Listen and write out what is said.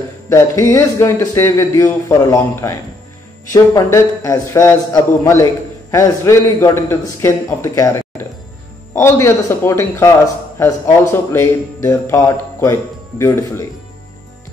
that he is going to stay with you for a long time. Shiv Pandit as Faiz Abu Malik has really got into the skin of the character. All the other supporting cast has also played their part quite beautifully.